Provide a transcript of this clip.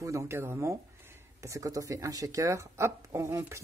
D'encadrement, parce que quand on fait un shaker, hop, on remplit.